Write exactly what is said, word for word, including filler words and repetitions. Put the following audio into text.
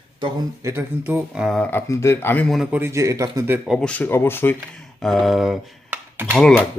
তখন এটা কিন্তু আপনাদের, আমি মনে করি যে এটা আপনাদের অবশ্যই অবশ্যই ভালো লাগবে।